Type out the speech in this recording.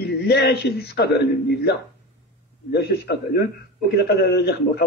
Yella acu i t-yettqabalen, yella. Yella acu i t-yettqabalen, ur ilaq ad ixdem.